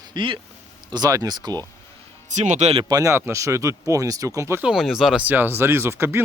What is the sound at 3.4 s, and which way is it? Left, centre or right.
Speech, right.